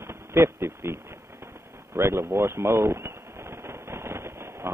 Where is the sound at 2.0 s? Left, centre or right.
Right.